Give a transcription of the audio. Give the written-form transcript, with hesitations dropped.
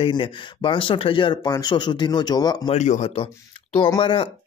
લઈને 62,500 સુધીનો જોવા મળ્યો હતો. તો અમારા